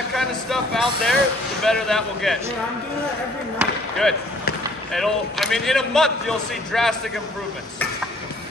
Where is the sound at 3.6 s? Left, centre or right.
Centre.